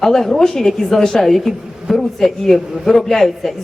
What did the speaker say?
Але гроші, які залишають, які беруться і виробляються.